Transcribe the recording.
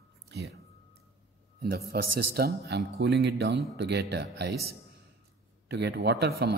Here in the first system, I am cooling it down to get ice. To get water from